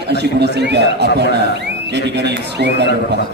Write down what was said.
अशी गुणसंख्या आपण या ठिकाणी स्कोअर कार्डवर पाहतो.